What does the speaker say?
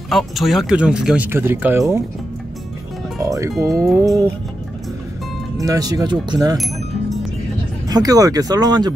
아, 저희 학교 좀 구경시켜 드릴까요? 아이고, 날씨가 좋구나. 학교가 왜 이렇게 썰렁한지.